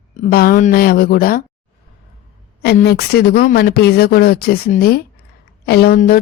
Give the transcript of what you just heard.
బాగున్నాయి అవి కూడా. అండ్ నెక్స్ట్ ఇదిగో మన పిజ్జా కూడా వచ్చేసింది. ఎలా ఉందో.